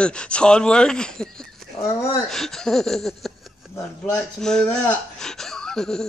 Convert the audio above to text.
It's hard work. Hard work. But black smooth out.